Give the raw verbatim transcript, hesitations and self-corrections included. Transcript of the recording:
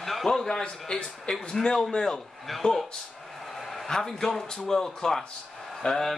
Well, guys, it's it was nil nil, but having gone up to world class, um,